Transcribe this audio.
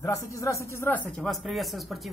Здравствуйте, здравствуйте, здравствуйте! Вас приветствует спортивный.